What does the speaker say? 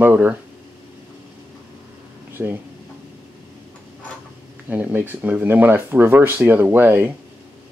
Motor, see, and it makes it move. And then when I reverse the other way,